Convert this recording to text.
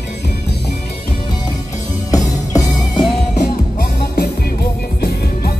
แต่เนี่ยของมันเป็นที่วงสี